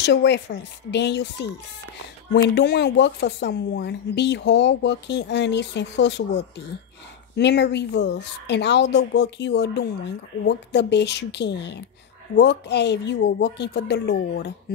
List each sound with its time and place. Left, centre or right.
0.0 s speech: left
2.5 s speech: left